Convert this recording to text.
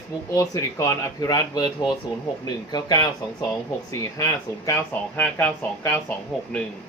บุ๊กโอสิริกรอภิรัตน์เบอร์โทร 0619922645 0925929261